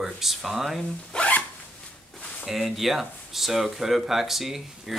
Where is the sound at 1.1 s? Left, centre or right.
Left.